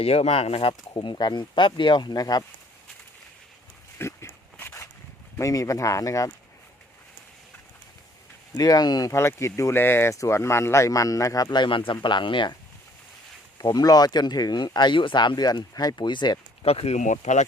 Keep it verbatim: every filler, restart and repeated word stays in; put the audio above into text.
เยอะมากนะครับ คุมกันแป๊บเดียวนะครับ ไม่มีปัญหานะครับ เรื่องภารกิจดูแลสวนมันไร่มันนะครับไร่มันสำปะหลังเนี่ย ผมรอจนถึงอายุ สาม เดือนให้ปุ๋ยเสร็จก็คือหมดภาร